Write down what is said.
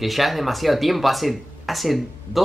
Que ya es demasiado tiempo, hace 2